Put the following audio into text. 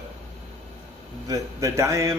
The diameter.